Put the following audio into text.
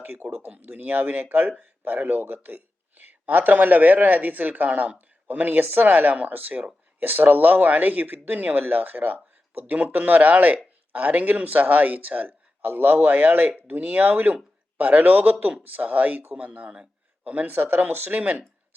കൊടുക്കും ദുനിയാവിനേക്കാൾ പരലോകത്ത്. മാത്രമല്ല വേറൊരു ഹദീസിൽ കാണാം, ഒമൻ യസ്സറ അലാ മുഅ്സിർ യസ്സറ അല്ലാഹു അലൈഹി ഫിദ്ദുന്യ വൽ ആഖിറ. ബുദ്ധിമുട്ടുന്ന ഒരാളെ ആരെങ്കിലും സഹായിച്ചാൽ അള്ളാഹു അയാളെ ദുനിയാവിലും പരലോകത്തും സഹായിക്കുമെന്നാണ്. ഒമൻ സത്ര മുസ്ലിമൻ.